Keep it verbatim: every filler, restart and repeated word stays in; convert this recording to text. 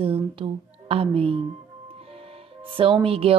Santo. Amém. São Miguel.